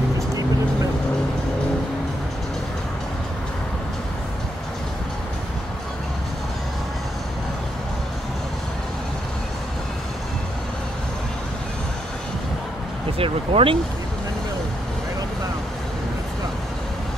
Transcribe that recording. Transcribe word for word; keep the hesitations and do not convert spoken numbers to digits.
Just keep it in the middle. Is it recording? Keep them in the middle, right on the bounds. Good stuff.